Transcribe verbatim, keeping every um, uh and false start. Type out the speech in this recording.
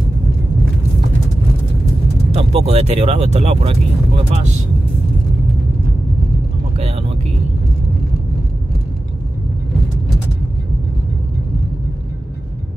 Está un poco deteriorado este lado por aquí. ¿Qué pasa? Vamos a quedarnos aquí.